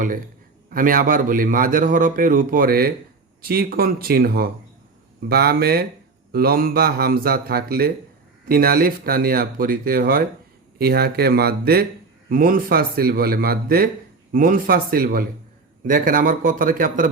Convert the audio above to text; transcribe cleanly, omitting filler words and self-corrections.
আমি আবার বলি, মাদের হরফের উপরে চিকন চিহ্ন, বামে লম্বা হামজা থাকলে তিন আলিফ টানিয়া পড়িতে হয়, ইহাকে মাদ্দে মুনফাসিল বলে, মাদ্দে মুনফাসিল বলে। দেখেন আমার কথাটা কি আপনারা